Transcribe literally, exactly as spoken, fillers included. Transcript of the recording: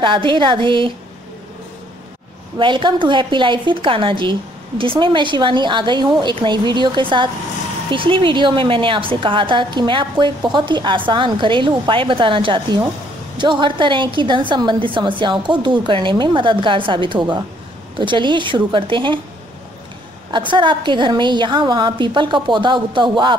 Radhe Radhe. Welcome to happy life with Kanha ji, जिसमें मैं शिवानी आ गई हूँ एक नई वीडियो के साथ। पिछली वीडियो में मैंने आपसे कहा था कि मैं आपको एक बहुत ही आसान घरेलू उपाय बताना चाहती हूँ जो हर तरह की धन संबंधित समस्याओं को दूर करने में मददगार साबित होगा। तो चलिए शुरू करते हैं। अक्सर आपके घर में यहाँ वहाँ पीपल का पौधा उगता हुआ।